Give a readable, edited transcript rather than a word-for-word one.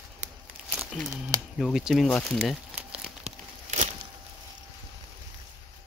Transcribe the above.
여기쯤인 것 같은데.